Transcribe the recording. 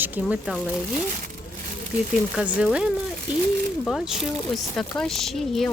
Металеві, клітинка зелена, і бачу, ось така ще є.